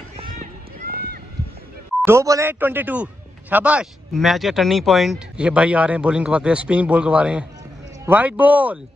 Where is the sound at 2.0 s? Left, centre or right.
Centre.